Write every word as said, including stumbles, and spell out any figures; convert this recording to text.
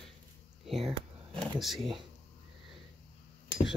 Here you can see.